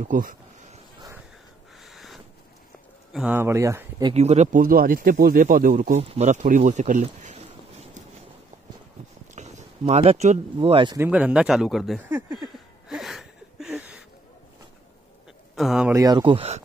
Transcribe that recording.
रुको, हाँ बढ़िया, एक यूं करके पोज दो आदित्य, पोज दे पाओ दो, रुको बर्फ थोड़ी बहुत से कर ले। मादा चोद वो आइसक्रीम का धंधा चालू कर दे। हाँ बढ़िया, रुको।